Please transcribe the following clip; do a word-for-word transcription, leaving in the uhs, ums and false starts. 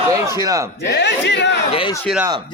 Jai Sriram, Jai Sriram.